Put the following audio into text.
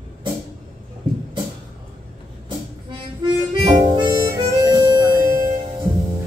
(no speech)